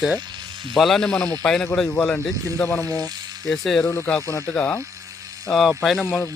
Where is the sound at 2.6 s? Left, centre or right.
Left.